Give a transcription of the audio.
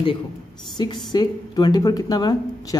देखो 6 से 24 कितना बना?